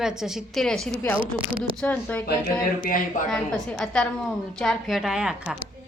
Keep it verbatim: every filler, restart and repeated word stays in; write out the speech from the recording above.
વાત છે, સિત્તેર એંસી રૂપિયા આવું ચોખ્ખું દૂધ છે ને તો એ પંચોતેર રૂપિયા અહીં પાટણમાં. પછી અત્યારમાં ચાર ફેટ આયા આખા.